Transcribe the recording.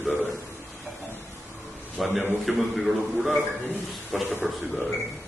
ಮಾನ್ಯ ಮುಖ್ಯಮಂತ್ರಿಗಳು ಕೂಡ ಸ್ಪಷ್ಟಪಡಿಸಿದ್ದಾರೆ.